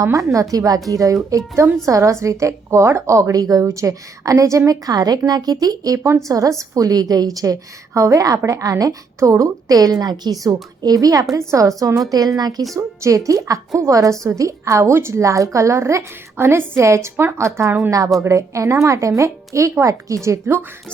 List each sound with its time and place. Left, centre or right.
0.0 s a woman's voice: right
6.0 s a woman's voice: right
12.7 s a woman's voice: right